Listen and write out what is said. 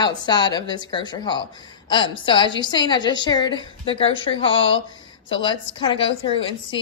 Outside of this grocery haul. So as you've seen, I just shared the grocery haul. So let's kind of go through and see.